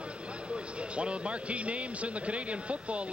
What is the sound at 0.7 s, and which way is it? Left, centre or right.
Speech, right.